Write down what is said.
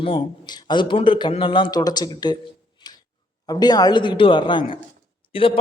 அது போன்று கண்ணெல்லாம் தொடச்சிக்கிட்டு அப்படியே அழுதுகிட்டு வர்றாங்க. இதை.